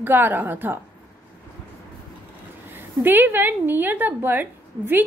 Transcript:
गा रहा था। They went near the bird which